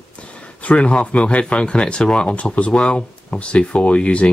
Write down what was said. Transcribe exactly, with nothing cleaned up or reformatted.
Three and a half mil headphone connector right on top as well, obviously for using.